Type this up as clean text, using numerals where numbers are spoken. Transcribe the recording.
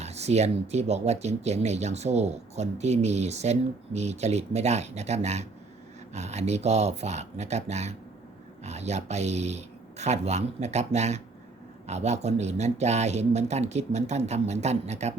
เซียนที่บอกว่าเจ๋งๆเนี่ยยังสู้คนที่มีเซนส์มีจริตไม่ได้นะครับนะ อันนี้ก็ฝากนะครับนะ อย่าไป คาดหวังนะครับนะ ว่าคนอื่นนั้นจะเห็นเหมือนท่านคิดเหมือนท่านทำเหมือนท่านนะครับ